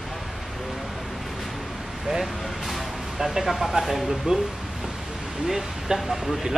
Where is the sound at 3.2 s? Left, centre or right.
Centre.